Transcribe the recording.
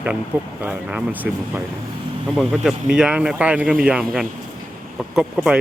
กันพวกน้ำมันซึมลงไปนะข้างบนก็จะมียางนะใต้นั้นก็มียางเหมือนกัน ประกบเข้าไป